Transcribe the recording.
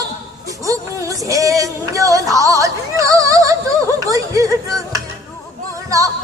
중생년 알라도 이름이로구나.